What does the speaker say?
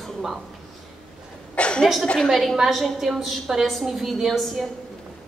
Formal. Nesta primeira imagem temos, parece-me, evidência.